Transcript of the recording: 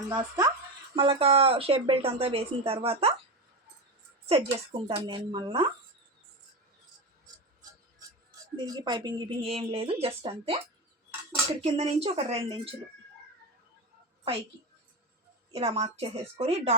అందాజుగా మళ్ళీ shape belt అంతా వేసిన తర్వాత సెట్ చేసుకుంటాను నేను మళ్ళీ. దీనికి పైపింగ్ గిపింగ్ ఏం లేదు, జస్ట్ అంతే. ఇక్కడ కింద నుంచి ఒక 2 ఇంచులు పైకి ఇలా మార్క్ చేసేసుకొని.